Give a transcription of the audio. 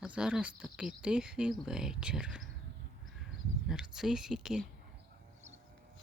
А зараз такий тихий вечір. Нарцисики.